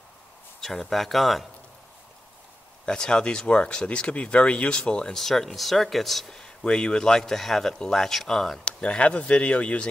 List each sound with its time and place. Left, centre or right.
0.6 s speech: centre
2.8 s speech: centre
8.6 s speech: centre